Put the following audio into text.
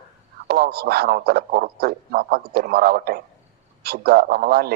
അള്ളാഹു സുബ്ഹാനഹു വ തആല പുറത്ത് മാപ്പാക്കി തരുമാറാവട്ടെ. വിശുദ്ധ റമദാനിലെ.